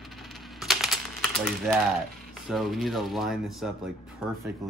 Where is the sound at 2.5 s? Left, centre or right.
Centre.